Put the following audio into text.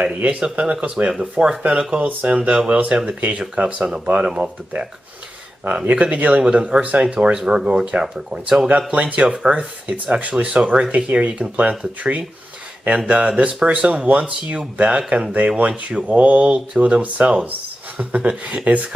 The Ace of Pentacles, we have the Four of Pentacles, and we also have the Page of Cups on the bottom of the deck. You could be dealing with an Earth sign, Taurus, Virgo, or Capricorn. So we got plenty of earth. It's actually so earthy here you can plant a tree. And this person wants you back, and they want you all to themselves. It's